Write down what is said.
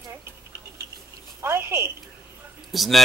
I see. Isn't that